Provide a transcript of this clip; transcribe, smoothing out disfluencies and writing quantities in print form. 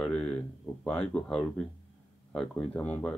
Upévare opa aikoha rupi ha akóinte amomba'e.